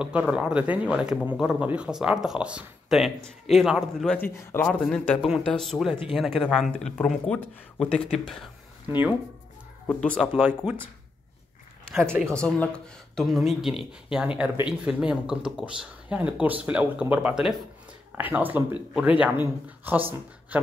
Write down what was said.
أكرر العرض تاني، ولكن بمجرد ما بيخلص العرض خلاص. تمام. إيه العرض دلوقتي؟ العرض ان انت بمنتهى السهولة هتيجي هنا كده عند ال promo code وتكتب new وتدوس apply code، هتلاقي خصم لك 800 جنيه، يعني 40% من قيمة الكورس. يعني الكورس في الأول كان ب 4000، إحنا أصلا already عاملين خصم.